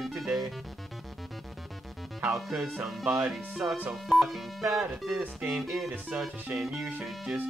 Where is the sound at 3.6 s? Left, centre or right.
Right.